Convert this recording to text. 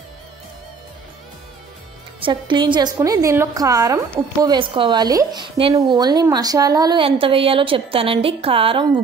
Clean చేసుకుని దీనిలో కారం, ఉప్పు వేసుకోవాలి. నేను ఓన్లీ మసాలాలు ఎంత వేయాలో చెప్తానండి. కారం,